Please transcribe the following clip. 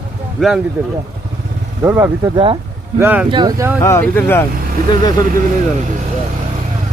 যান ভিতরে। ধরবা ভিতর যা। যান। যাও, যাও, হ্যাঁ, ভিতরে যান, ভিতরে যা ছবি টবি নিয়ে যান।